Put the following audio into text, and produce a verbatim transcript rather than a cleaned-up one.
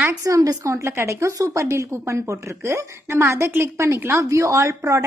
Maximum டிஸ்கவுண்ட்ல கிடைக்கும். Super deal coupon போட்டிருக்கு. நம்ம அதை கிளிக் பண்ணிக்கலாம். View all product.